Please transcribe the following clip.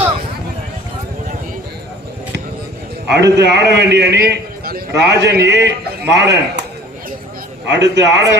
அடுத்து ஆட வேண்டிய அணி ராஜன் ஏ மாடன். அடுத்து ஆட.